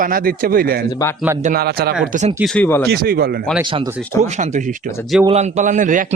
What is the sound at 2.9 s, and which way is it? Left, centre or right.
A man's voice, right.